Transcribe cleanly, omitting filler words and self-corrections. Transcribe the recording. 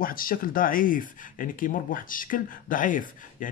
بواحد الشكل ضعيف، يعني كيمر بواحد الشكل ضعيف. يعني.